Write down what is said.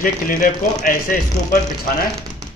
ये cling wrap को ऐसे इसके ऊपर बिछाना है।